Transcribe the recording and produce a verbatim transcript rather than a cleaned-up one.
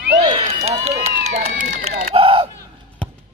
Masuk. Jadi.